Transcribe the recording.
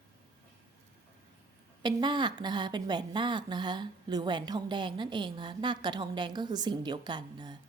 เป็นนาคนะคะ เป็นแหวนนาคนะคะ หรือแหวนทองแดงนั่นเองนะคะ นาคกับทองแดงก็คือสิ่งเดียวกันนะ